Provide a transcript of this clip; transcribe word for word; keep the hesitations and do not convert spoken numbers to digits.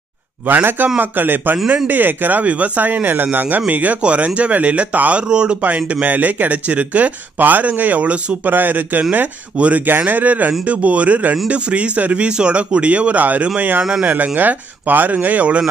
வணக்கம் மக்களே, பன்னெண்டு ஏக்கரா விவசாய நிலம் தாங்க மிக குறைஞ்ச விலையில தார் ரோடு பாயிண்ட் மேலே கிடைச்சிருக்கு. பாருங்க எவ்வளவு சூப்பரா இருக்குன்னு. ஒரு கிணறு, ரெண்டு போரு, ரெண்டு ஃப்ரீ சர்வீஸோட கூடிய ஒரு அருமையான நிலங்க. பாருங்க எவ்வளவு.